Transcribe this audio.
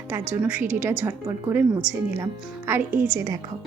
তার জন্য সিঁড়িটা ঝটপট করে মুছে নিলাম। আর এই যে দেখো।